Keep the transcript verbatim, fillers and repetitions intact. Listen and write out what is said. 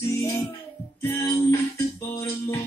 Sea, down at the bottom of.